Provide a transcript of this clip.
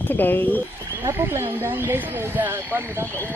Today. Tapos lang ang dahan, guys, kay kuan.